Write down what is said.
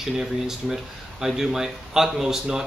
And every instrument. I do my utmost not